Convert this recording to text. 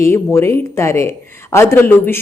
ಮೊರೆ ಇಡ್ತಾರೆ. ಅದರಲ್ಲೂ.